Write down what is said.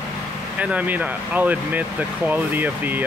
And I mean, I'll admit the quality of the